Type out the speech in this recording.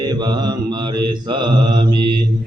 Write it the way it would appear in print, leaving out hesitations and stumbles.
Yethevāhaṃ marissāmi.